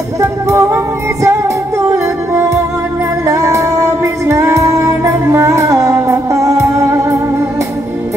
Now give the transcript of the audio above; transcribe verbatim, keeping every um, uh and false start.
Saktan ko ang isang tulad mo na labis na nagmamahal.